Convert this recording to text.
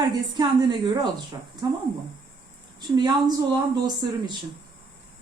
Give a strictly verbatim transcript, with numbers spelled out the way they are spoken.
Herkes kendine göre alacak. Tamam mı? Şimdi yalnız olan dostlarım için.